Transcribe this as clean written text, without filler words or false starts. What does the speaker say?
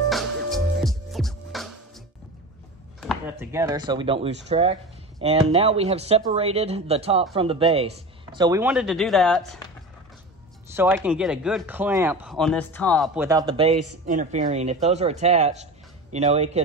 Put that together so we don't lose track. And now we have separated the top from the base. So we wanted to do that so I can get a good clamp on this top without the base interfering. If those are attached, you know, it could